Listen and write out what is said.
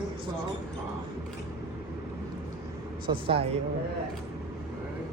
สดใส